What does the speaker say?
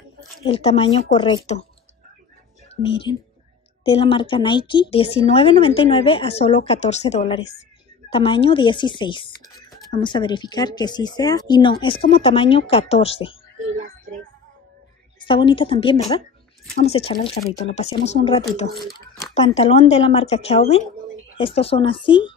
El tamaño correcto. Miren, de la marca Nike, $19.99 a solo $14. Tamaño 16. Vamos a verificar que sí sea. Y no, es como tamaño 14. Está bonita también, ¿verdad? Vamos a echarla al carrito, la paseamos un ratito. Pantalón de la marca Calvin. Estos son así.